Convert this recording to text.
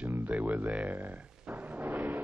They were there.